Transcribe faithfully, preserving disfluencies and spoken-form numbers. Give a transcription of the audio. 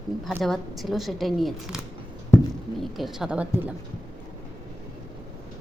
ভাজা ভাত ছিল সেটাই নিয়েছি, মেয়েকে সাদা ভাত দিলাম।